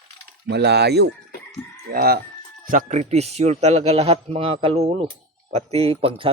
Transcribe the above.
Malayo. Kaya sakripisyo talaga lahat, mga kalolo. Pati pag